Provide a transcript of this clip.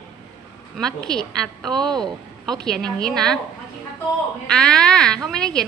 มัคคิอาโต้เขาเขียนอย่างนี้นะ มาคิอาโต้ เขาไม่ได้เขียน